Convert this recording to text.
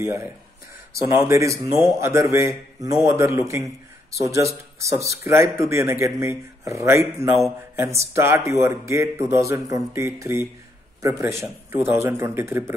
दिया है। So now there is no other way, no other looking. So just subscribe to the Unacademy right now and start your GATE 2023 preparation. 2023.